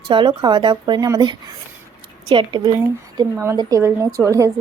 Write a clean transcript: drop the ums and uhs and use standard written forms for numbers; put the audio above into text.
চলো খাওয়া দাওয়া করে নিয়ে আমাদের চেয়ার টেবিল নিয়ে, আমাদের টেবিল নিয়ে চলে এসেছি।